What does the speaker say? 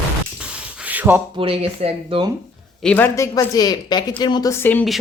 সব পড়ে গেছে একদম। এবার দেখবা যে প্যাকেটের মতো সেম বিষয়।